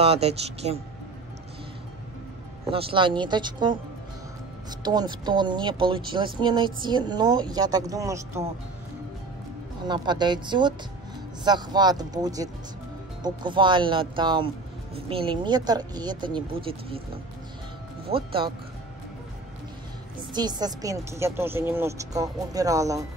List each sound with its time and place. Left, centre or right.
0.0 s speech: centre
2.7 s speech: centre
9.8 s speech: centre
20.3 s speech: centre